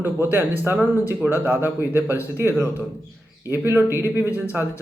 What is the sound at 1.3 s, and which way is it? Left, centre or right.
Speech, right.